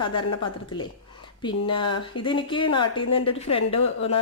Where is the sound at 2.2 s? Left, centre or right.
Centre.